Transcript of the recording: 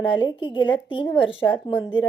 म्हणाले की गेल्या 3 वर्षात मंदिरात.